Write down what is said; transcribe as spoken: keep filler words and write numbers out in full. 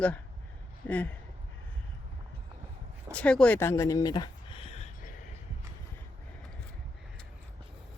예. 최고의 당근입니다.